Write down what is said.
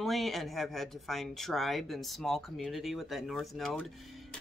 And have had to find tribe and small community with that North Node.